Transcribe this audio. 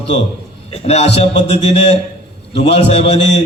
आणि अशा पद्धतीने धुमाळ साहेबांनी.